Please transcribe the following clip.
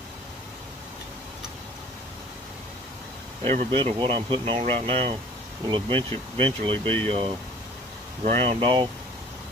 Every bit of what I'm putting on right now will eventually be ground off.